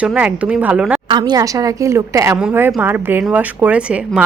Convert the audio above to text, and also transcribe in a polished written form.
জন্য একদমই ভালো না। আমি আসার আগেই লোকটা এমনভাবে মার ব্রেন ওয়াশ করেছে, মা।